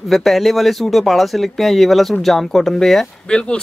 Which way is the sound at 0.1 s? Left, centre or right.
Centre.